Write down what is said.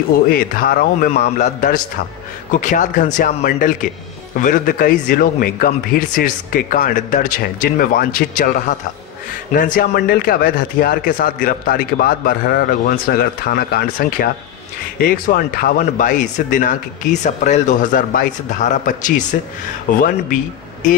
POA धाराओं में मामला दर्ज था। कुख्यात घनश्याम मंडल के विरुद्ध कई जिलों में गंभीर शीर्ष के कांड दर्ज हैं, जिनमें वांछित चल रहा था। घनश्याम मंडल के अवैध हथियार के साथ गिरफ्तारी के बाद बरहरा रघुवंश नगर थाना कांड संख्या 158/22 दिनांक 21 अप्रैल 2022 धारा 25 1B A।